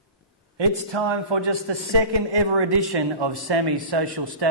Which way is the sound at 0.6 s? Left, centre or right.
Right.